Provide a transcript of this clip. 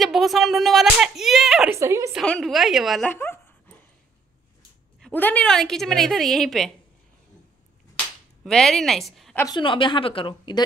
बहुत साउंड होने वाला है ये। अरे सही में साउंड हुआ ये वाला। उधर नहीं रोना, किचन में नहीं, इधर यहीं पे। Very nice. अब सुनो, अब यहाँ पे करो, इधर।